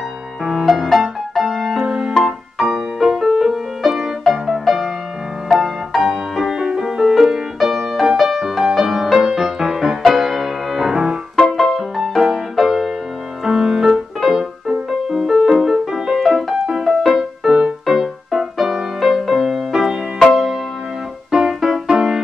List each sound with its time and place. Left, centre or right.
0.5 s music: centre
1.4 s keyboard: centre
1.9 s music: centre
2.1 s music: centre
6.6 s music: centre
11.5 s music: centre
21.3 s music: centre